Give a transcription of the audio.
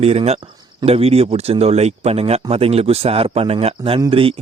இருங்க. இந்த video பிடிச்சிருந்தோ like பண்ணுங்கள், மற்றவங்களுக்கும் ஷேர் பண்ணுங்கள். நன்றி.